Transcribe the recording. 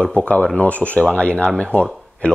Cuerpos cavernosos se van a llenar mejor. El